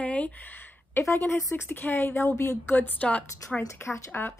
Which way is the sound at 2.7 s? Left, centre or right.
Left.